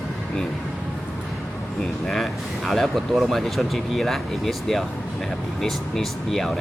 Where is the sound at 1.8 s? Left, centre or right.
Centre.